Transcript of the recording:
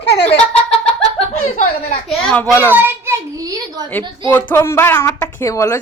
খেয়ে নেবে। হ্যাঁ, বলো। এই প্রথমবার আমারটা খেয়ে বলো।